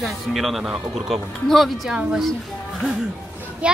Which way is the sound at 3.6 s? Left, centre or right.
Centre.